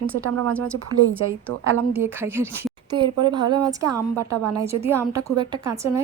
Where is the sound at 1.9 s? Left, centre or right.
Centre.